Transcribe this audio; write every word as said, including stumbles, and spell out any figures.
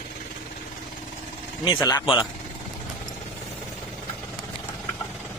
มีสลักบ่ล่ะ